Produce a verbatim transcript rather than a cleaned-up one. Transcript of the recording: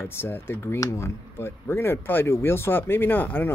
Set, the green one. But we're gonna probably do a wheel swap. Maybe not. I don't know.